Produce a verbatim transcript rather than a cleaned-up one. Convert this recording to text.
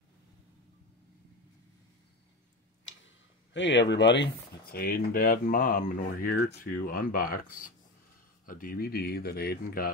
Hey everybody, it's Aiden, Dad, and Mom, and we're here to unbox a D V D that Aiden got.